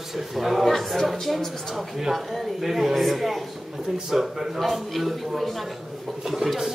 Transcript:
That stuff James was talking about earlier. Yes, yeah. I think so. It would be really nice. If you could.